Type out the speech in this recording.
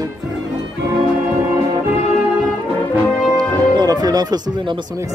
Ja, dann vielen Dank fürs Zusehen, dann bis zum nächsten Mal.